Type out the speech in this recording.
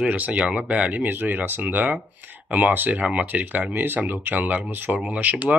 Erasında yaranır. Bəli, Mezozoy erasında müasir həm materiklərimiz, həm də okeanlarımız formalaşıblar.